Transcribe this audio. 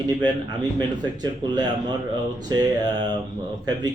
নেবেন, আমি ম্যানুফ্যাকচার করলে আমার হচ্ছে ফ্যাব্রিক।